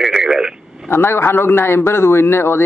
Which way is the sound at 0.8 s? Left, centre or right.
Left.